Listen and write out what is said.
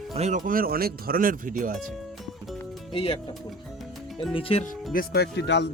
অনেক রকমের অনেক ধরনের ভিডিও আছে। এই একটা ফুল, এর নিচের বেশ কয়েকটি ডাল।